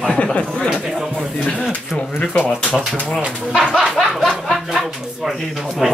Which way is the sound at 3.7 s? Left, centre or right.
Centre.